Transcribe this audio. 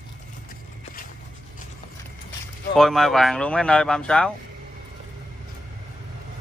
Phôi mai vàng luôn mấy nơi 36.